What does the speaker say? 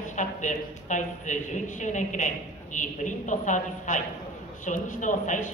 カップ開設11周年記念 e プリントサービス杯初日の最終。